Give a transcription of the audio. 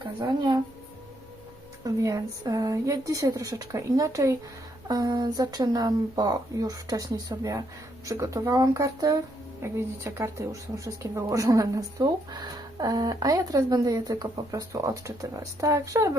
Kazania. Więc ja dzisiaj troszeczkę inaczej zaczynam, bo już wcześniej sobie przygotowałam karty. Jak widzicie, karty już są wszystkie wyłożone na stół, a ja teraz będę je tylko po prostu odczytywać, tak, żeby